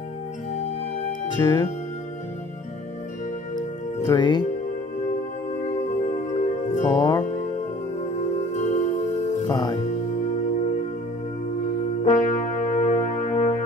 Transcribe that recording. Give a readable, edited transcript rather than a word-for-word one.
2, 3, 4, 5.